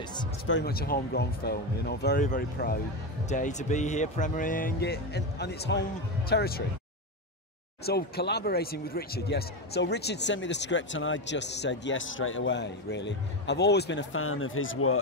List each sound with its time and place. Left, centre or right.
0.5 s speech: left
7.8 s speech: left